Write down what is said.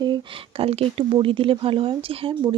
কালকে একটু বড়ি দিলে ভালো হয়। আমি বলছি হ্যাঁ, বড়ি।